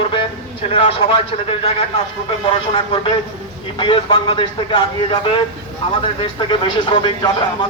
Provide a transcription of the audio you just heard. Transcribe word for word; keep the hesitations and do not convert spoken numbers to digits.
করবে। ছেলেরা সবাই ছেলেদের জায়গায় কাজ করবে, পড়াশোনা করবে। ইপিএস বাংলাদেশ থেকে আগিয়ে যাবে, আমাদের দেশ থেকে বেশি শ্রমিক যাবে। আমাদের।